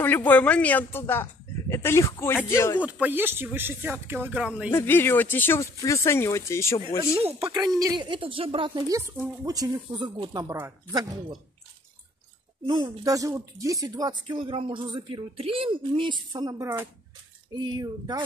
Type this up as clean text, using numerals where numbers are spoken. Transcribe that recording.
В любой момент туда. Это легко сделать. Один год поешьте, вы 60 килограмм наберете, еще плюсанете, еще больше. Ну, по крайней мере, этот же обратный вес очень легко за год набрать. За год. Ну, даже вот 10-20 килограмм можно за первые 3 месяца набрать. И да.